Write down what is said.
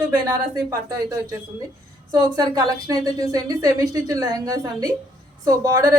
బెనారసి పట్టు అయితే వచ్చేస్తుంది. సో ఒకసారి కలెక్షన్ అయితే చూసేయండి. సెమీ స్టిచ్ లెహంగాస్ అండి. So border.